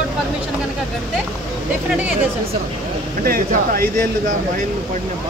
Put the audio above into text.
Permission కనుక కడితే డెఫినెట్గా ఇదే జరుగుతుంది. అంటే గత 5 ఏళ్లుగా మహిళలు పడిన.